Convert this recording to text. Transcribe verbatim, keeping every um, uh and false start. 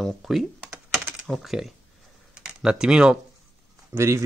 Qui, ok, un attimino verifico.